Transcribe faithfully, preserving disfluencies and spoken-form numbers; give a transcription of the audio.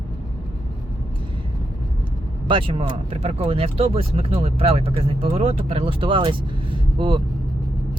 Бачимо припаркований автобус, вмикнули правий показник повороту, перелаштувались у.